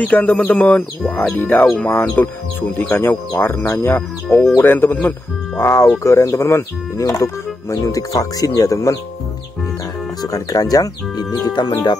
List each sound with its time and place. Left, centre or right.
0.0 s speech: left
5.6 s speech: left
6.0 s speech: left
10.2 s speech: left